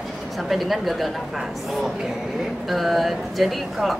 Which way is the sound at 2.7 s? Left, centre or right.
Centre.